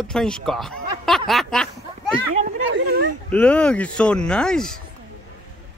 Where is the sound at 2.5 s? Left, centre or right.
Right.